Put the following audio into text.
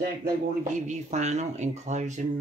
Deck, they want to give you final and closing.